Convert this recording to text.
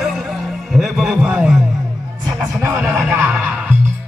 हे बाबू भाई, छलकने वाला लगा।